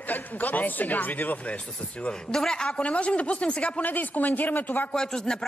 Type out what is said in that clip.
После ще ни обвини в нещо, със сигурност. Добре, ако не можем да пуснем сега, поне да изкоментираме това, което направи.